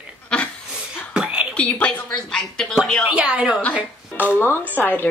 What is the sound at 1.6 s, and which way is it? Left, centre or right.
A woman's voice, left.